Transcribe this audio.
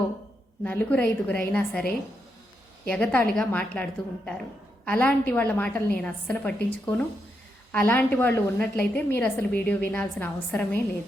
నలుగురు ఐదుగురైనా సరే ఎగతాళిగా మాట్లాడుతూ ఉంటారు. అలాంటి వాళ్ళ మాటలు నేను అస్సలు పట్టించుకోను. అలాంటి వాళ్ళు ఉన్నట్లయితే మీరు అసలు వీడియో వినాల్సిన అవసరమే లేదు.